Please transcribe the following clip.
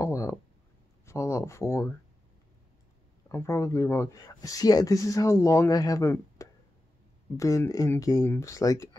Fallout 4. I'm probably wrong. See, this is how long I haven't been in games. Like,